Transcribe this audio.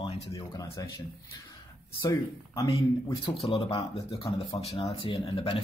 To the organization. So, I mean, we've talked a lot about the kind of the functionality and the benefits.